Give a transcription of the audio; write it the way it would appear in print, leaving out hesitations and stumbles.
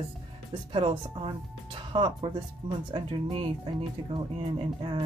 This petal's on top where this one's underneath. I need to go in and add.